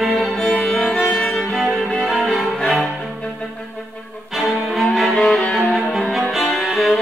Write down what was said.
(no speech)